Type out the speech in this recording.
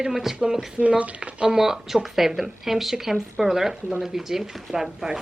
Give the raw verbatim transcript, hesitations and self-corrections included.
Açıklama kısmına ama çok sevdim. Hem şık hem spor olarak kullanabileceğim çok güzel bir parça.